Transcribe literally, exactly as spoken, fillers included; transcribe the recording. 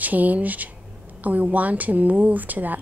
Changed, and we want to move to that.